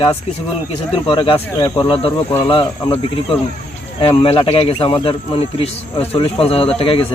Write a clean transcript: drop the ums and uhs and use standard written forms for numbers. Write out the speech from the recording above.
গাছ কিছুদিন পরে গাছ করলা ধরবো, করলা আমরা বিক্রি করবো। মেলা টাকায় গেছে আমাদের, মানে 30, 40, 50 হাজার টাকায় গেছে।